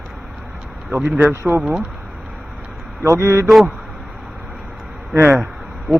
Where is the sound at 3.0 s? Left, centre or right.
Right.